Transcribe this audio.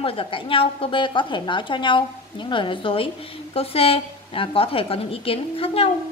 Bao giờ cãi nhau. Câu B, có thể nói cho nhau những lời nói dối. Câu C, có thể có những ý kiến khác nhau.